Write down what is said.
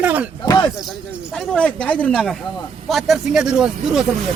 இருந்தாங்க. பார்த்தார் சிங்க துர்வாச முனிவர்.